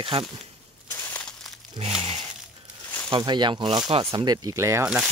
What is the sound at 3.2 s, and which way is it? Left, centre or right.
Speech, right.